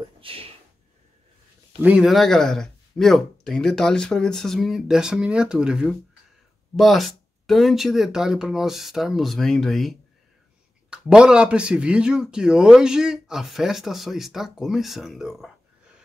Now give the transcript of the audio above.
Linda, né, galera? Meu, tem detalhes para ver dessa miniatura, viu? Bastante detalhe para nós estarmos vendo aí. Bora lá para esse vídeo, que hoje a festa só está começando.